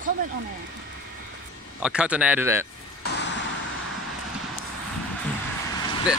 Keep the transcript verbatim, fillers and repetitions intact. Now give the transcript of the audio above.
Comment on it. I'll cut and edit it.